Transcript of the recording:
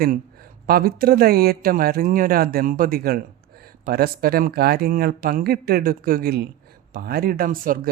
പവിത്രതയേറ്റം അറിഞ്ഞൊരാ ദമ്പതികൾ പരസ്പരം കാര്യങ്ങൾ പങ്കിട്ടെടുക്കുകിൽ പാരിടം സ്വർഗ.